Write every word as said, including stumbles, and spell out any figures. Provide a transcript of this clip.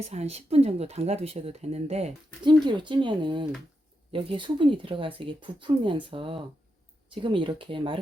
한 십 분 정도 담가 두셔도 되는데, 찜기로 찌면은 여기에 수분이 들어가서 이게 부풀면서 지금은 이렇게 마른.